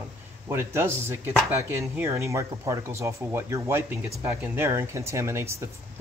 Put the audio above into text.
What it does is it gets back in here, any microparticles off of what you're wiping gets back in there and contaminates the